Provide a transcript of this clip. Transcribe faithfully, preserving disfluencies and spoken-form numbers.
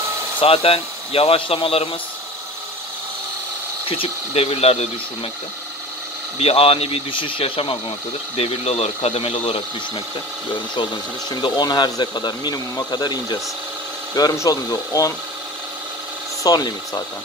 Zaten yavaşlamalarımız küçük devirlerde düşürmekte. Bir ani bir düşüş yaşamamaktadır. Devirli olarak, kademeli olarak düşmekte. Görmüş olduğunuz gibi. Şimdi on hertz'e kadar, minimuma kadar ineceğiz. Görmüş olduğunuz gibi on son limit zaten.